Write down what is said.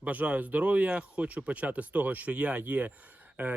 Бажаю здоров'я. Хочу почати з того, що я є.